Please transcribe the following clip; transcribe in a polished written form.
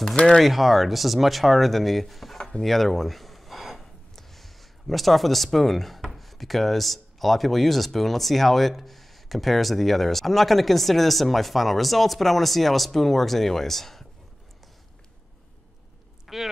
Very hard. This is much harder than the other one. I'm going to start off with a spoon because a lot of people use a spoon. Let's see how it compares to the others. I'm not going to consider this in my final results, but I want to see how a spoon works anyways.